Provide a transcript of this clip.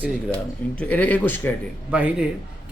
30 gram into, এটা 21 ক্যারেটের বাইরে।